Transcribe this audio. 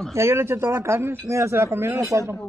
Ya yo le eché toda la carne. Mira, se la comieron los cuatro.